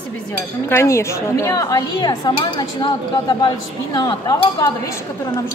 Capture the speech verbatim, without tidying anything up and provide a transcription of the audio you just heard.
Себе сделать. У меня, у Конечно, да. меня Алия сама начинала туда добавить шпинат, авокадо, вещи, которые она в